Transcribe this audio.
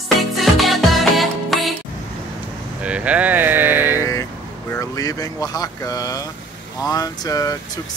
Hey, hey. We're leaving Oaxaca on to